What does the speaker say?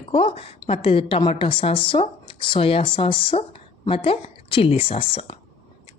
ಮತ್ತು tomato sauce, soya sauce ಮತ್ತು chilli sauce.